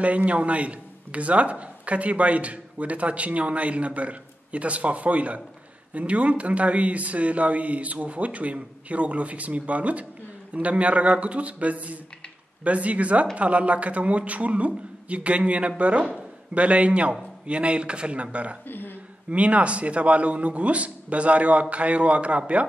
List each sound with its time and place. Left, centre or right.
0.0 s speech: right
18.7 s a sound: left
19.3 s speech: right